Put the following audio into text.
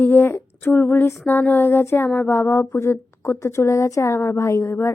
এদিকে চুলবুলি স্নান হয়ে গেছে, আমার বাবাও পুজো করতে চলে গেছে আর আমার ভাইও। এবার।